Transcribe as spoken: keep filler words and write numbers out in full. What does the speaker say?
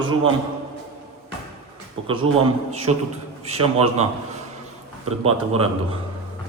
Покажу вам, покажу вам, що тут ще можна придбати в оренду.